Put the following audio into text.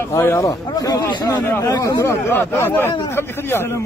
هيا روح. خلي.